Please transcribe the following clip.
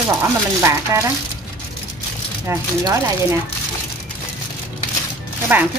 Vỏ mà mình vạt ra đó. Rồi mình gói lại vậy nè. Các bạn thích.